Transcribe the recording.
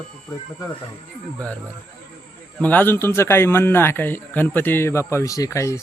प्रयत्न करत आहोत. बरं बरं मग अजून तुमचं काही म्हणणं आहे काय गणपती बाप्पाविषयी काही?